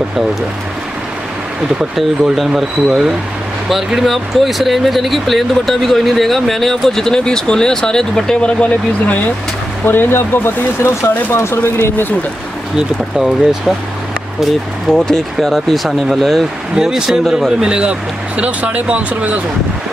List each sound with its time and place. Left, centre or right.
2.3 s speech: centre
9.8 s speech: left
13.2 s speech: centre
14.4 s speech: centre